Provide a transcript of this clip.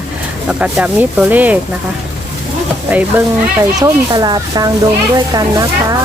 แล้วก็จะมีตัวเลขนะคะ ไปเบิ่งไปชมตลาดกลางดงด้วยกันนะคะ